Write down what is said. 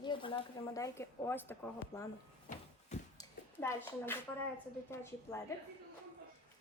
Дві однакові модельки ось такого плану. Далі нам попадається дитячий пледик.